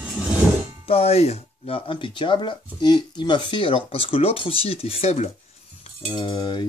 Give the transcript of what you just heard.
Pareil, là, impeccable. Et il m'a fait, alors parce que l'autre aussi était faible.